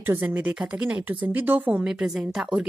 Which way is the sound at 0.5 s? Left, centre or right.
Right.